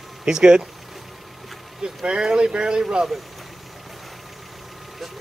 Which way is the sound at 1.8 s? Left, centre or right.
Right.